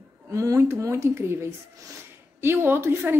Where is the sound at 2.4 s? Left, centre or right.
Right.